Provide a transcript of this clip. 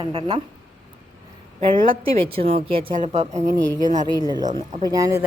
രണ്ടെണ്ണം വെള്ളത്തിൽ വെച്ച് നോക്കിയാൽ ചിലപ്പം എങ്ങനെ ഇരിക്കുമെന്ന് അറിയില്ലല്ലോ എന്ന്. അപ്പോൾ ഞാനിത്.